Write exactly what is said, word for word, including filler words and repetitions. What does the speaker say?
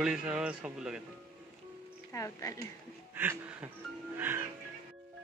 ସବୁ ଲଗେଇଦେବି। ଥାଉ ତାହେଲେ।